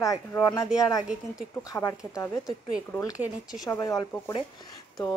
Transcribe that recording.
রওনা দেওয়ার আগে কিন্তু একটু খাবার খেতে হবে, তো একটু এগরোল খেয়ে নিচ্ছি সবাই অল্প করে। তো।